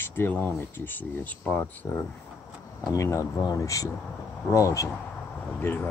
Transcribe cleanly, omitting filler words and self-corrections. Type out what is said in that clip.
Still on it, you see, the spots there. I mean, not varnish, rosin. I'll get it right.